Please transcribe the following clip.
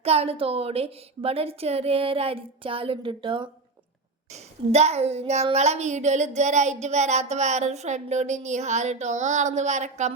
തോട്. ഇവിടെ ഒരു ചെറിയൊരു അരിച്ചാലുണ്ട് കേട്ടോ. ഇതാ ഞങ്ങളെ വീഡിയോയിൽ ഇതുവരെ ആയിട്ട് വരാത്ത വേറൊരു ഫ്രണ്ടുണ്ട് നിഹാൽ കേട്ടോ. ഓൻ നടന്ന് വരക്കാൻ.